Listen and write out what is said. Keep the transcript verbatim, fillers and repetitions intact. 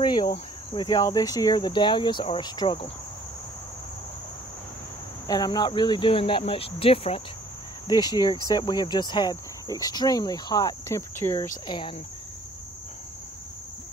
Real with y'all this year, the dahlias are a struggle. And I'm not really doing that much different this year, except we have just had extremely hot temperatures and